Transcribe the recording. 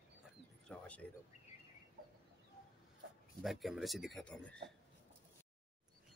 दिख रहा होगा शायद, बैक कैमरे से दिखाता हूँ मैं।